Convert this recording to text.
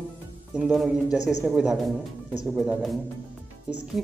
इन दोनों की, जैसे इसमें कोई धागा नहीं है, इसमें कोई धागा नहीं है, इसकी।